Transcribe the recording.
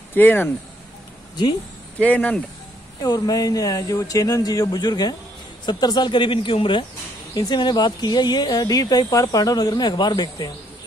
चेनंद। जी, चेनंद। और मैं जो चेनंद जी जो बुजुर्ग हैं, 70 साल करीब इनकी उम्र है, इनसे मैंने बात की है। ये D type park Pandav नगर में अखबार बेचते हैं।